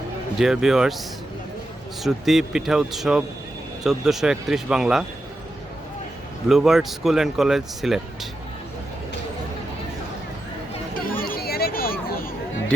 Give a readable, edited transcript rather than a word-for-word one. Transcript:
Dear viewers, Shruti Pitha Utsab 1431 Bangla, Bluebird School and College, Sylhet.